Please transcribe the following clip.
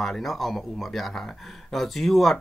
လေးနော်အောက်မှာဥပမာပြထားတယ်။အဲ့တော့0က